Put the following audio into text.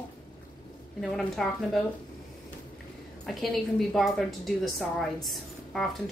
You know what I'm talking about? I can't even be bothered to do the sides. Often.